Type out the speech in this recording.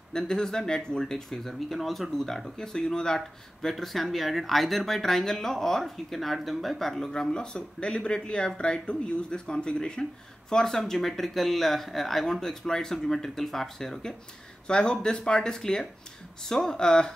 Then this is the net voltage phasor. We can also do that. Okay, so you know that vectors can be added either by triangle law or you can add them by parallelogram law. So deliberately I have tried to use this configuration for some geometrical, I want to exploit some geometrical facts here. Okay, so I hope this part is clear. So